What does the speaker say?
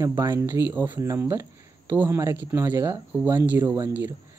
Binary of number, तो हमारा कितना हो जाएगा 1010।